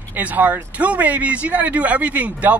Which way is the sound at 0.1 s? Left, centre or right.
Right.